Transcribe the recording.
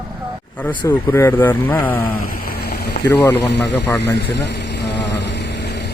Arasu ಕುರಿಯಾಡ್ದಾರನ ಕಿರುವಾಲು ಬನ್ನಾಗ ಪಾಡ್ನಂಚಿನ.